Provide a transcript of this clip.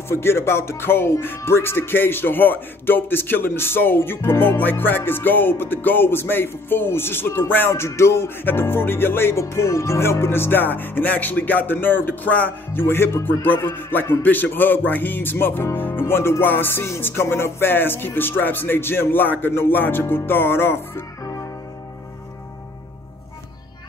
Forget about the cold, bricks that cage the heart, dope that's killing the soul. You promote like crack is gold, but the gold was made for fools. Just look around you, dude, at the fruit of your labor pool. You helping us die and actually got the nerve to cry. You a hypocrite, brother, like when Bishop hugged Raheem's mother and wonder why our seeds coming up fast, keeping straps in their gym locker, no logical thought off it.